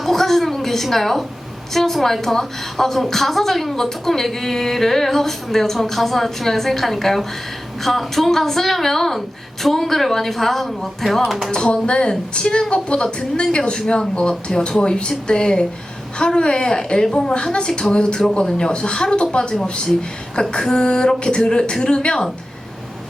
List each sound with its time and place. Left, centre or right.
0.0 s a sound: centre
1.7 s a woman's voice: centre
11.5 s a woman's voice: left